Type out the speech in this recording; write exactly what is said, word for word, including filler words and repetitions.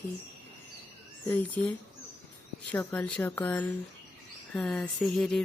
তো এই যে সকাল সকাল, হ্যাঁ, সেহেরির।